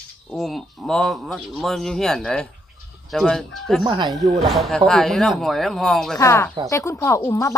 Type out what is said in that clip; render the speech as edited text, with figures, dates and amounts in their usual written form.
อุ้มบ่อยู่เฮียนเลยแต่ว่า อุ้มมาให้อยู่แล้วครับ คล้ายๆน้ำหอยน้ำหองไป ค่ะ ครับ แต่คุณพ่ออุ้มมา